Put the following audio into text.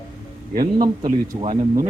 എന്നും തെളിയിച്ചു. അതിന്.